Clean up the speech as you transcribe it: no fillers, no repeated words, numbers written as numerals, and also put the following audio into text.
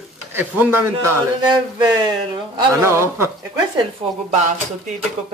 È fondamentale. No, non è vero. Allora, ah, no? E questo è il fuoco basso, tipico.